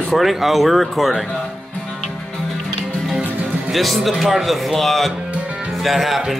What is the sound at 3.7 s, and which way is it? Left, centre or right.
Speech, centre.